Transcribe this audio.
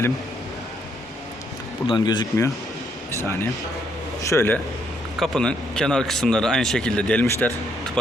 Buradan gözükmüyor. Bir saniye. Şöyle kapının kenar kısımları aynı şekilde delmişler.